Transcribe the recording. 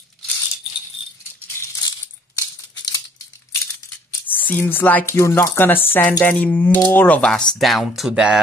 Seems like you're not gonna send any more of us down to the